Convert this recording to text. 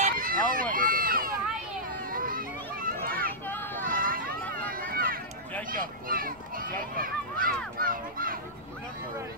Owen. Jacob. Jacob.